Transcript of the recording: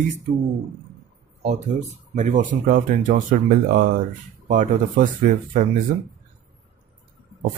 These two authors, Mary Wollstonecraft and John Stuart Mill, are part of the first wave of feminism.